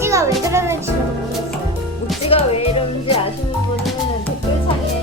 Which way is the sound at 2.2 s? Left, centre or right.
Centre.